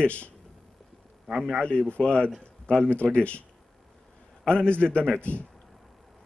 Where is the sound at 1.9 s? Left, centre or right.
Left.